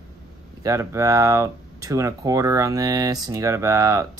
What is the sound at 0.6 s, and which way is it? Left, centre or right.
Speech, centre.